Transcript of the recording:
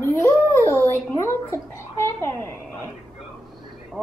No, it's not a pattern.